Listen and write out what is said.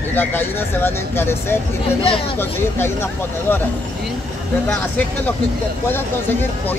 Y las gallinas se van a encarecer y tenemos que conseguir gallinas ponedoras, ¿verdad? Así es que los que puedan conseguir.